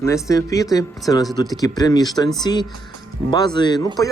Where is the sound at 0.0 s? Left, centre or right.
Centre.